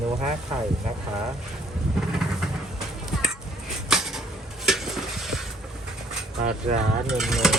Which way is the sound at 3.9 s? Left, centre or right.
Centre.